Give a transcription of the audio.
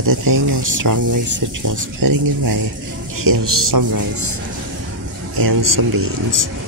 The thing I strongly suggest putting away is some rice and some beans.